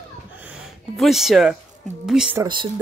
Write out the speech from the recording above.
Вася, быстро сюда.